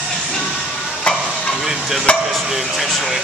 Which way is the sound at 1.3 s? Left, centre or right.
Centre.